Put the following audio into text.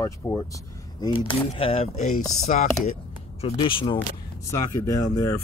Ports, and you do have a socket, traditional socket down there.